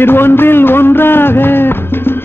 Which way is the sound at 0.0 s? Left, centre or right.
Left.